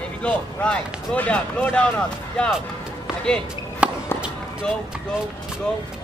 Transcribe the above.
Here we go. Right. Go down. Slow down, up. Down. Again. Go, go, go.